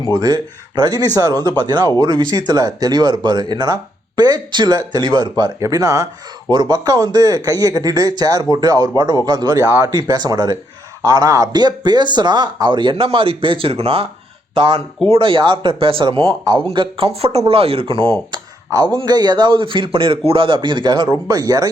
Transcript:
போது ரஜினி சார் வந்து பார்த்தீங்கன்னா ஒரு விஷயத்தில் தெளிவாக இருப்பார். என்னென்னா பேச்சில் தெளிவாக இருப்பார். எப்படின்னா ஒரு பக்கம் வந்து கையை கட்டிட்டு சேர் போட்டு அவர் பாட்டு உட்காந்துக்குவார், யார்ட்டையும் பேச மாட்டார். ஆனால் அப்படியே பேசுனா அவர் என்ன மாதிரி பேச்சு இருக்குன்னா, தான் கூட யார்கிட்ட பேசுகிறோமோ அவங்க கம்ஃபர்டபுளாக இருக்கணும், அவங்க ஏதாவது ஃபீல் பண்ணிடக்கூடாது அப்படிங்கிறதுக்காக ரொம்ப இறங்கி.